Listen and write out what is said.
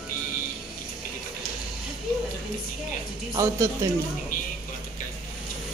Kita pilih pada Auto turning. Ni korang tekan.